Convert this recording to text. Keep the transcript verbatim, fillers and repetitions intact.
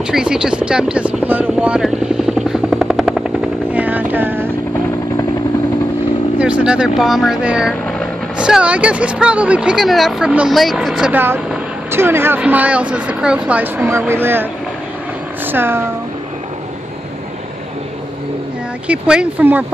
Trees. He just dumped his load of water. And uh, there's another bomber there. So I guess he's probably picking it up from the lake that's about two and a half miles as the crow flies from where we live. So, yeah, I keep waiting for more.